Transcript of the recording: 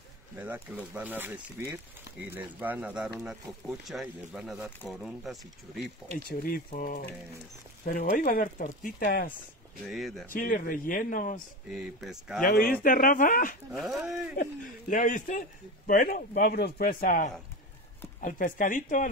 ¿Verdad? Que los van a recibir y les van a dar una cocucha y les van a dar corundas y churipo. El churipo. Pero hoy va a haber tortitas, sí, chiles rellenos. Y pescado. ¿Ya viste, Rafa? Ay. ¿Ya viste? Bueno, vámonos pues al pescadito.